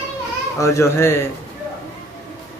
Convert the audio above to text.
और जो है।